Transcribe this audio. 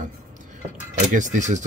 I guess this is